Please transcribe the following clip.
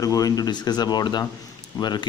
Going to discuss about the working.